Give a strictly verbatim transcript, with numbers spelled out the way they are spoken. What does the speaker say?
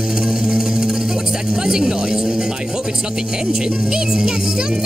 What's that buzzing noise? I hope it's not the engine. It's Gaston.